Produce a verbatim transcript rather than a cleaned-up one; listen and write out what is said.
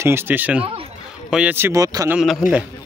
Station. Oh ya chi bot khana mana khunde.